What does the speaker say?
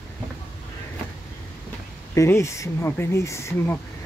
Benissimo, benissimo.